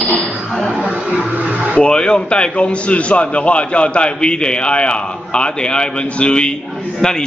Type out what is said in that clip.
我用代公式算的话，叫带 V 等于 IR，R 等于 I 分之 V。那你。